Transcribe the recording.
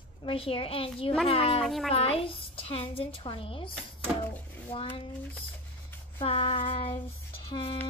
Right here, and you have Money, money, money, money, fives, tens, and 20s. So ones, fives, tens.